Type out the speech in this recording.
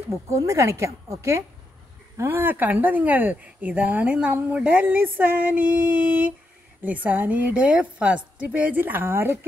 ബുക്കൊന്ന് കാണിക്കാം. ഓക്കെ, ആ കണ്ടോ നിങ്ങൾ, ഇതാണ് നമ്മുടെ ലിസാനി. ലിസാനിയുടെ ഫസ്റ്റ് പേജിൽ ആരൊക്കെ